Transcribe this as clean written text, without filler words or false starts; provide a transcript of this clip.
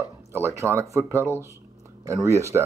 Electronic foot pedals and rheostat.